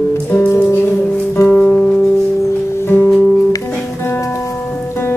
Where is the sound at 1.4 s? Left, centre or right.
Left.